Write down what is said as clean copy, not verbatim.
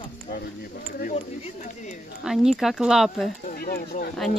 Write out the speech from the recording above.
Они как лапы. Они.